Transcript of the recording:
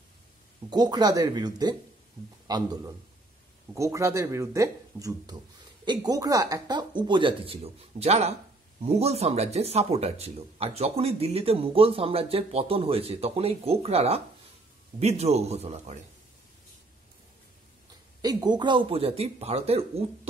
গোখরাদের বিরুদ্ধে আন্দোলন, গোখরাদের বিরুদ্ধে যুদ্ধ। এই গোখরা একটা উপজাতি ছিল যারা মুঘল সাম্রাজ্যের সাপোর্টার ছিল। আর যখনই দিল্লিতে মুঘল সাম্রাজ্যের পতন হয়েছে তখন এই গোখরারা বিদ্রোহ ঘোষণা করে। এই গোখরা উপজাতি ভারতের উত্তর